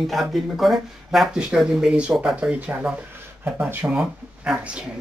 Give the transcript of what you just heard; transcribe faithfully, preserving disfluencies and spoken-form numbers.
تبدیل می‌کنه، ربطش دادیم به این صحبت هایی که الان خدمت شما عرض کردیم.